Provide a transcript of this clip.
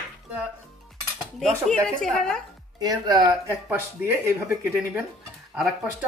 দর্শক দেখেন, এর এক পাশ দিয়ে এইভাবে কেটে নেবেন, আর এক পাশটা।